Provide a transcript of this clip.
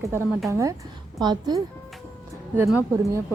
தர மாட்டாங்க. பார்த்து நிதானமாக பொறுமையாக.